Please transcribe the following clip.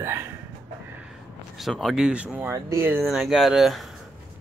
So I'll give you some more ideas, and then I gotta.